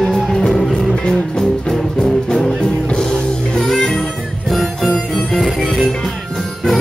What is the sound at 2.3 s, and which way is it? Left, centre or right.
Music, centre.